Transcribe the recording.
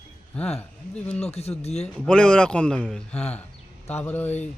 হ্যাঁ, বিভিন্ন কিছু দিয়ে বলে ওরা কম দামে বেচে। হ্যাঁ, তারপরে ওই।